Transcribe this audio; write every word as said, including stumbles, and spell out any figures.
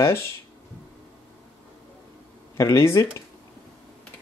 Flash, release it.